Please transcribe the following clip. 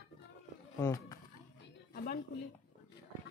Aban khuli.